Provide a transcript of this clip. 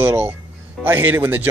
Little. I hate it when the